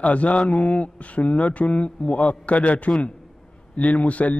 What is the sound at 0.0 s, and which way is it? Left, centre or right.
A man's voice, left.